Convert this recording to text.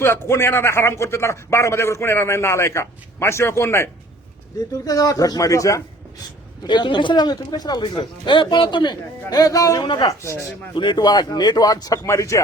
कोण येणार नाही हराम करतो बारामध्ये कोण येणार नाही नालायका, माझ्याशिवाय कोण नाही. झक मारीच्या. ए, तुम्ही कशाला आले? तुम्ही कशाला आले इकडे? ए, पळा तुम्ही. ए, जाऊ. येऊ नका. तू नीट वाग, नीट वाग, झक मारीच्या.